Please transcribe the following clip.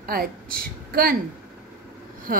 अचकन।